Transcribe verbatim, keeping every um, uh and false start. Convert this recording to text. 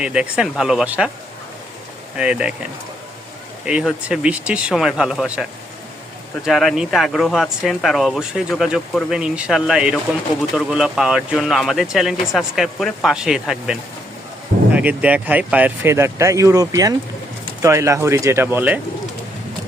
এই দেখছেন ভালোবাসা, এই দেখেন, এই হচ্ছে বৃষ্টির সময় ভালোবাসা। তো যারা নিতে আগ্রহ আছেন তারা অবশ্যই যোগাযোগ করবেন ইনশাল্লাহ। এরকম কবুতরগুলো পাওয়ার জন্য আমাদের চ্যানেলটি সাবস্ক্রাইব করে পাশেই থাকবেন। আগে দেখাই পায়ের ফেদারটা, ইউরোপিয়ান টয় লাহোরি যেটা বলে।